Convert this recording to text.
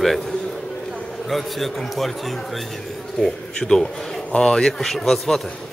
Представляєте? Фракція Компартії України. О, чудово. А як вас звати?